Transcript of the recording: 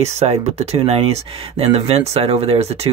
Side with the 290s, and the vent side over there is the